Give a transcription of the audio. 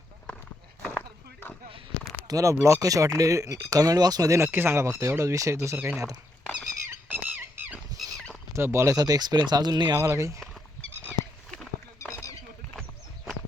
तुम्हाला ब्लॉग कसे वाटले कमेंट बॉक्समध्ये नक्की सांगा. फक्त एवढाच विषय, दुसरं काही नाही. आता तर बोलायचा तर एक्सपिरियन्स अजून नाही आम्हाला काही.